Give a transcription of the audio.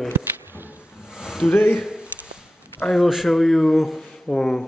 Today I will show you on